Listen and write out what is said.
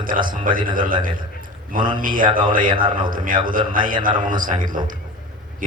त्याला संभाजीनगरला नेलं. म्हणून मी या गावाला येणार नव्हतो. मी अगोदर नाही येणार म्हणून सांगितलं होतं. की.